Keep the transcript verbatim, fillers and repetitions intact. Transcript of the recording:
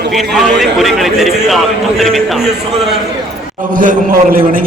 வீட்டிலிருந்தே குறைகளை தெரிவிக்கலாம் என்றும் தெரிவித்தார். அம்மா அவர்களை வணங்கி.